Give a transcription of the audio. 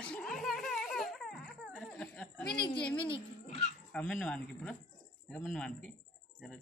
మినికి, మినికి. మిన్ను వానికి ఇప్పుడు. ఇక మిన్ను వానికి. జర.